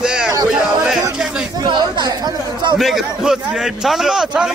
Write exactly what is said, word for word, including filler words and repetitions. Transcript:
Down where y'all at? Niggas pussy, they be Turn them up, turn them.